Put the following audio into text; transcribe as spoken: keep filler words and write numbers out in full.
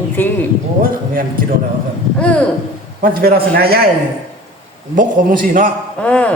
ซี่ โอ้ยแม่นคิดเอาแล้วครับ เออ มันจะเป็นลักษณะย่ายนี่บกขมจังซี่เนาะ เออ